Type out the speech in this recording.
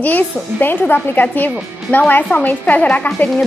Disso, dentro do aplicativo, não é somente para gerar carteirinha.